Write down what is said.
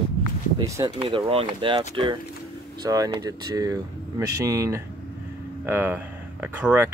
They sent me the wrong adapter, so I needed to machine a correct